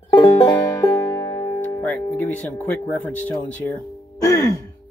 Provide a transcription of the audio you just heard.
All right, let me give you some quick reference tones here.